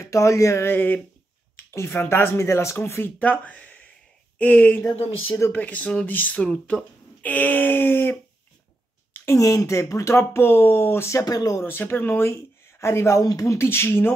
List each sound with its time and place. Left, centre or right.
0.0 s speech: left
0.7 s speech: left
1.6 s a sound: left
2.0 s speech: left
3.0 s speech: left
9.4 s speech: left
11.1 s speech: left
11.6 s speech: left
13.2 s speech: left
13.6 s speech: left